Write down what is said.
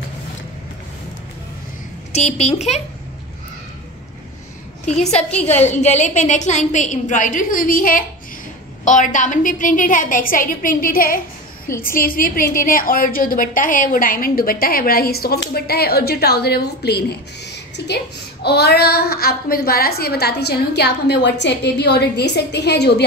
T pink है, ठीक है। सबकी गले पे नेक लाइन पे एम्ब्रॉयडरी हुई हुई है और दामन भी प्रिंटेड है, बैक साइड भी प्रिंटेड है, स्लीव्स भी प्रिंटेड है और जो दुपट्टा है वो डायमंड दुपट्टा है, बड़ा ही सॉफ्ट दुपट्टा है और जो ट्राउज़र है वो प्लेन है, ठीक है। और आपको मैं दोबारा से बताती चलूँ कि आप हमें व्हाट्सएप पे भी ऑर्डर दे सकते हैं, जो भी।